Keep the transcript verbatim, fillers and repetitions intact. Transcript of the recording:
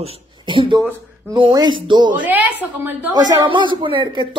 El dos no es dos. Por eso, como el dos. O sea, vamos a suponer que